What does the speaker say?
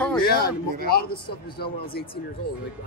Yeah, and a lot of this stuff was done when I was 18 years old. Like,